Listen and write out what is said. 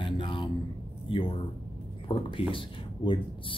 your workpiece would